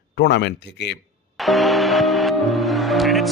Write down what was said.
Tournament থেকে।